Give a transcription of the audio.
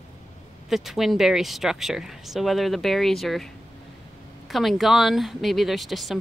The twinberry structure. So whether the berries are come and gone, maybe there's just some